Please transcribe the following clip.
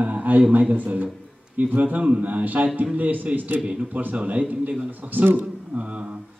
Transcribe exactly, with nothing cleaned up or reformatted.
आयो माइकल सरको कि प्रथम सायद तिमीले यस्तो स्टेप हेर्नुपर्छ होला है, तिमीले गर्न सक्छौ।